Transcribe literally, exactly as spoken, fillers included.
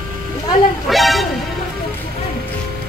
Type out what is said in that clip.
Alam ko.